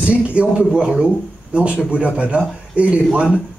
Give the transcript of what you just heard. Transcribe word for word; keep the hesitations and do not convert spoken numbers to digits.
Et on peut boire l'eau dans ce Buddhapada, et les moines.